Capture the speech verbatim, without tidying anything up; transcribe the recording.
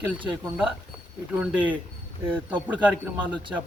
చేయకుండా ఇటువంటి ఏ, తప్పుడు కార్యక్రమాలు చేప.